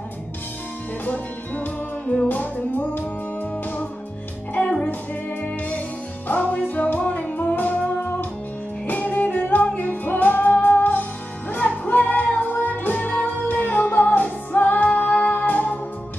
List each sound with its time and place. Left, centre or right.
1.0 s music: left
4.6 s music: left